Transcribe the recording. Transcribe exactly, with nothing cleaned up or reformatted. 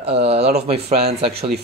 Uh, a lot of my friends actually.